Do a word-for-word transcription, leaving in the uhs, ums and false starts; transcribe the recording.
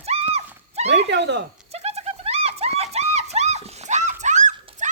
Right ಯಾವುದು?